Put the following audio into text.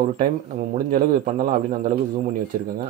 ஒரு டைம் நம்ம முடிஞ்ச அளவுக்கு இது பண்ணலாம் அப்படின்னு அந்த அளவுக்கு ஜூம் பண்ணி வச்சுருக்காங்க.